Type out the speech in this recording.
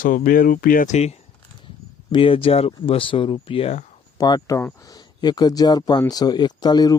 102 રૂપિયાથી 2200 રૂપિયા. પાટણ 1541.